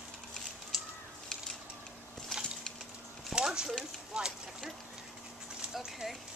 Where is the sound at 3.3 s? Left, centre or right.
Centre.